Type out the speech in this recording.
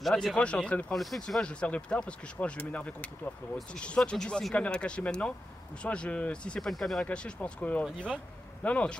Là, tu sais quoi, je suis en train de prendre le truc, tu vois, je sers de plus tard parce que je crois que je vais m'énerver contre toi, frérot. Soit tu me dis que c'est une caméra cachée maintenant, ou soit si c'est pas une caméra cachée, je pense que. On y va? Non, non, tu.